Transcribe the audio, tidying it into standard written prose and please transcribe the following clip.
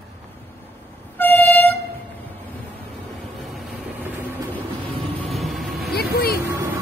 Děkuji.